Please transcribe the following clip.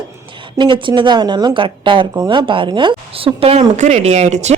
நீங்கள் சின்னதாக வேணாலும் கரெக்டாக இருக்குங்க. பாருங்கள், சூப்பராக நமக்கு ரெடி ஆகிடுச்சு.